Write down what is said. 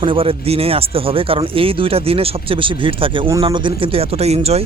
শনিবারের দিনে আসতে হবে, কারণ এই দুইটা দিনে সবচেয়ে বেশি ভিড় থাকে। অন্যান্য দিন কিন্তু এতটা এনজয়।